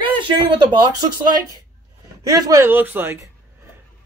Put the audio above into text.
I'm gonna show you what the box looks like. Here's what it looks like.